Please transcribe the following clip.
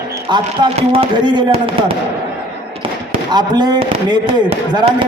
आत्ता किंवा घरी गेल्यानंतर आपले नेते जरांगे.